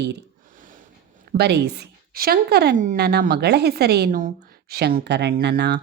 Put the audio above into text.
ಬರೆಯಿಸಿ. ಶಂಕರಣ್ಣನ ಮಗಳ ಹೆಸರೇನು? ಶಂಕರಣ್ಣನ.